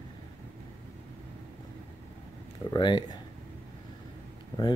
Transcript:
But right